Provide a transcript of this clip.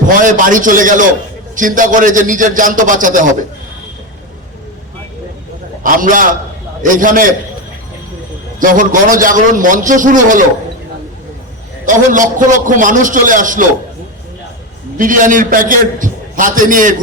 ভয়ে বাড়ি চলে গেল, চিন্তা করে যে নিজের জান তো বাঁচাতে হবে। আমরা এখানে যখন গণজাগরণ মঞ্চ শুরু হলো, তখন লক্ষ লক্ষ মানুষ চলে আসলো বিরিয়ানির প্যাকেট হাতে নিয়ে।